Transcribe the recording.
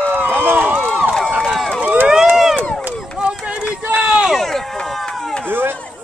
Come on! Go, baby, go! Beautiful. Do it.